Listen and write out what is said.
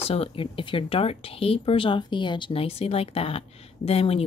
So if your dart tapers off the edge nicely like that, then when you